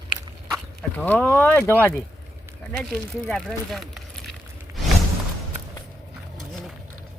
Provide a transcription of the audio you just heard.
ધોય જવા દે. કદાચ તુલસી જાગરણ છે.